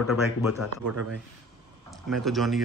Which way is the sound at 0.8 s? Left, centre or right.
Right.